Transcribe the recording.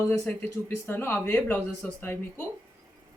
Blouses అయితే చూపిస్తాను, అవే blouses వస్తాయి మీకు.